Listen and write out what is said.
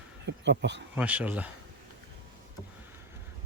Hep kapak. Maşallah.